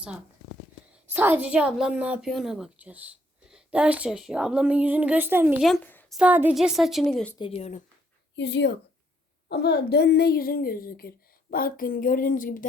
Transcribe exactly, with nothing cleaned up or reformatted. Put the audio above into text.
Sadece ablam ne yapıyor ona bakacağız. Ders çalışıyor. Ablamın yüzünü göstermeyeceğim. Sadece saçını gösteriyorum. Yüzü yok. Ama dönme yüzün gözükür. Bakın gördüğünüz gibi.